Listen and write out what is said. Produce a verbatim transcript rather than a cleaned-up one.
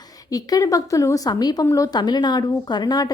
ఇక్కడి భక్తులు సమీపంలో తమిళనాడు, కర్ణాటక.